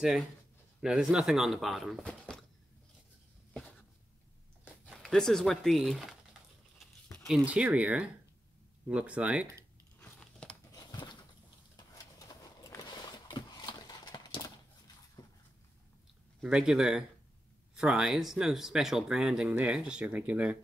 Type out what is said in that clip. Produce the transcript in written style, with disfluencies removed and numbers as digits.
No, there's nothing on the bottom. This is what the interior looks like. Regular fries, no special branding there, just your regular.